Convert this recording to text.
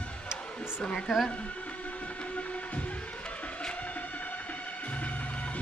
Slinger cut.